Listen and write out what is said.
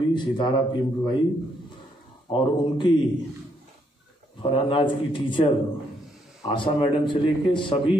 सितारा PMKVY और उनकी फरहनाज की टीचर आशा मैडम से लेके सभी।